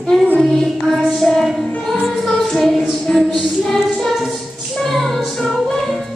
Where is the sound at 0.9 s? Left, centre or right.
Centre.